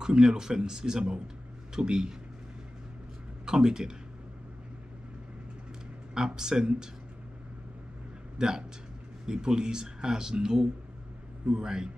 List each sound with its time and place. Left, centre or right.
0.0 s a man's voice: centre
3.4 s speech: centre
6.1 s a man's voice: centre
8.4 s a man's voice: centre